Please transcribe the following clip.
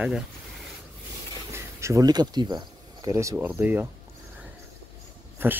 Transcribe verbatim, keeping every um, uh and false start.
حاجة. شيفروليه كابتيفا، كراسي وأرضية، فرش.